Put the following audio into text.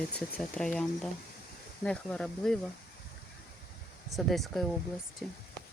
Це ця троянда не хвороблива з Одеської області.